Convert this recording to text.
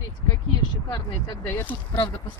Смотрите, какие шикарные тогда. Я тут, правда,